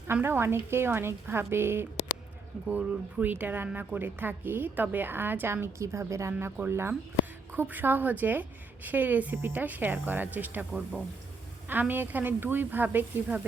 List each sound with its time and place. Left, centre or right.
0.1 s a woman's voice: right
2.7 s a woman's voice: right
10.7 s speech: centre
11.7 s a woman's voice: right